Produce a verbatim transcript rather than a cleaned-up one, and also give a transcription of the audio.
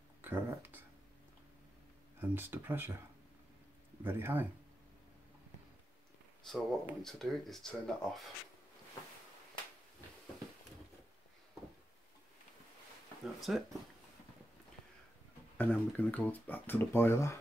Correct. Hence the pressure. Very high. So what I want you to do is turn that off. That's it. And then we're gonna go back to the boiler.